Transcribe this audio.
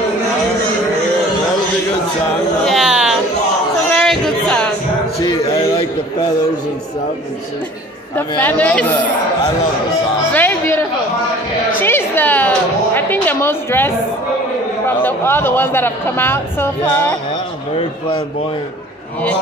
Yeah, that was a good song, though. Yeah, it's a very good song. I like the feathers and stuff. And she, The feathers? I love the song. Very beautiful. She's I think the most dressed from all the ones that have come out so far. Yeah, very flamboyant. Yeah.